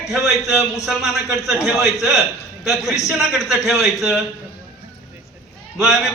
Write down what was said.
ठेवायचं, मुसलमानाकडचं ठेवायचं का ख्रिश्चनाकडचं ठेवायचं? मग आम्ही.